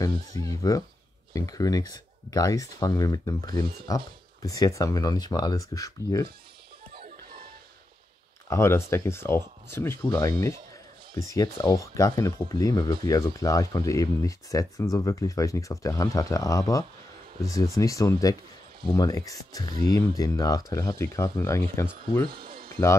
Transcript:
Offensive. Den Königsgeist fangen wir mit einem Prinz ab. Bis jetzt haben wir noch nicht mal alles gespielt. Aber das Deck ist auch ziemlich cool eigentlich. Bis jetzt auch gar keine Probleme wirklich. Also klar, ich konnte eben nichts setzen so wirklich, weil ich nichts auf der Hand hatte. Aber es ist jetzt nicht so ein Deck, wo man extrem den Nachteil hat. Die Karten sind eigentlich ganz cool. Klar,